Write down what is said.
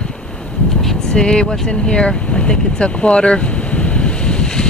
Let's see what's in here. I think it's a quarter.